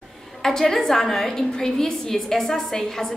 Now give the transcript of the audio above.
At Genazzano, in previous years, SRC has